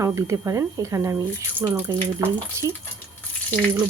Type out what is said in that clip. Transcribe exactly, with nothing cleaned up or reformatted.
দিতে পারেন। এখানে আমি শুকনো লঙ্কা এইভাবে দিয়ে দিচ্ছি। এইগুলো।